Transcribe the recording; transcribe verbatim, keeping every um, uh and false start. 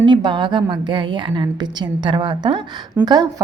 అన్నీ బాగా మగ్గాయి అని అనిపించిన తర్వాత ఇంకా.